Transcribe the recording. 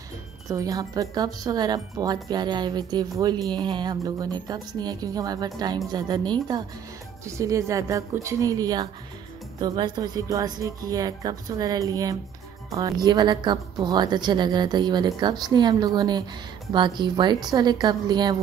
तो यहाँ पर कप्स वगैरह बहुत प्यारे आए हुए थे, वो लिए हैं हम लोगों ने, कप्स लिए हैं क्योंकि हमारे पास टाइम ज़्यादा नहीं था तो इसीलिए ज़्यादा कुछ नहीं लिया। तो बस थोड़ी सी ग्रॉसरी की है, कप्स वगैरह लिए हैं। और ये वाला कप बहुत अच्छा लग रहा था, ये वाले कप्स लिए हम लोगों ने। बाकी वाइट्स वाले कप लिए हैं।